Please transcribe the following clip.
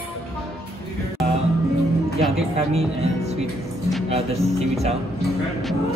Yeah, I'll get crab meat and the seaweed salad. Okay.